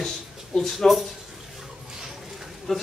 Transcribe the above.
Is ontsnapt. Dat